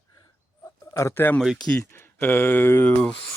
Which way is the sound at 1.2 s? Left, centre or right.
Left.